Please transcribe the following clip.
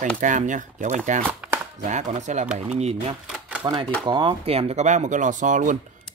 Cành cam nhá, kéo cành cam. Giá của nó sẽ là 70.000 nhá. Con này thì có kèm cho các bác một cái lò xo luôn.